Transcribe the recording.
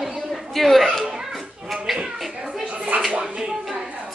Do it.